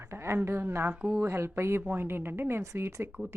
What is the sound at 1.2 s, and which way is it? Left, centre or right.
A woman's voice, right.